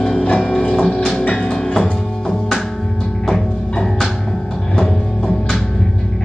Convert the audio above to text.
(no speech)